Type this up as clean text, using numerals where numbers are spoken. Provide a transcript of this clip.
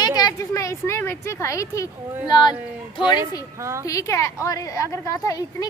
एक है जिसमें इसने मिर्ची खाई थी लाल थोड़ी सी, हाँ। ठीक है, और अगर कहा था इतनी।